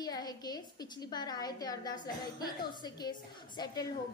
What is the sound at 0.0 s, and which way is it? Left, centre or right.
A woman's voice, centre.